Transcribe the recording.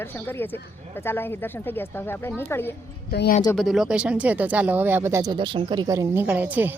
દર્શન કરીએ છીએ. તો ચાલો, અહીંથી દર્શન થઈ ગયા છે, તો હવે આપણે નીકળીએ. તો અહીંયા જો બધું લોકેશન છે. તો ચાલો, હવે આ બધા જો દર્શન કરી કરીને નીકળે છે.